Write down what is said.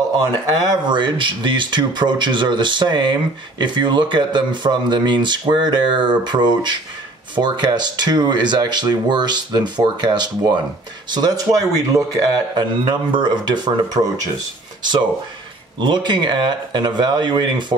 On average, these two approaches are the same. If you look at them from the mean squared error approach, forecast 2 is actually worse than forecast 1. So that's why we look at a number of different approaches. So looking at and evaluating